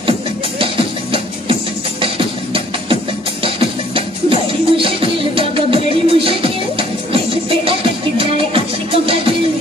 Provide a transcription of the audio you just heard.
बड़ी मुश्किल बाबा बड़ी मुश्किल, दिल पे अटक जाए आशिकों का दिल।